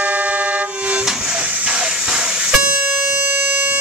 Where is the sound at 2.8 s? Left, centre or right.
Right.